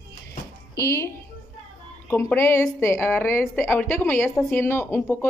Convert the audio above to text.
Y compré este, agarré este. Ahorita como ya está haciendo un poco